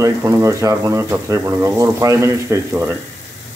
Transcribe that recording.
Like பண்ணுங்கள், share பண்ணுங்கள், subscribe பண்ணுங்கள். ஒரு 5 மினிட்ஸ் கழிச்சு வரேன்.